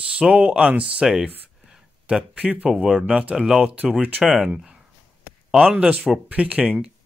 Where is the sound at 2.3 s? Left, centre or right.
Right.